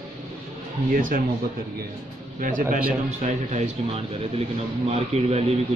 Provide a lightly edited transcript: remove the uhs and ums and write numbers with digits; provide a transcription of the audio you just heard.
ये सर मोहब्बत कर गया है। वैसे पहले तो हम 27-28 डिमांड कर रहे थे, लेकिन अब मार्केट वैल्यू भी कुछ।